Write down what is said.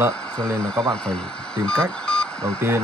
Cho nên là các bạn phải tìm cách. Đầu tiên.